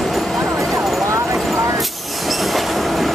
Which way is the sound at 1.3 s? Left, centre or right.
Centre.